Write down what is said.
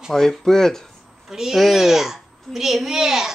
iPad Привет. Привет.